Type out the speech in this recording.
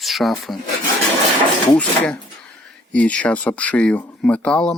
З шафи пуски. І зараз обшию металом.